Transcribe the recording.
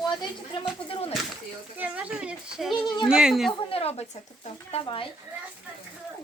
Ходить, отримай подарунок. Я можу мені ще? Ні, ні, ні, Ні, ні. такого не робиться. Тобто, давай.